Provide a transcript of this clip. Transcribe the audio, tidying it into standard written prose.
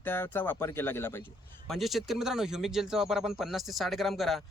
त्याचा वापर केला गेला पाहिजे. म्हणजे शेतकरी मित्रांनो, ह्युमिक जेलचा वापर आपण 50 ते 60 ग्राम करा.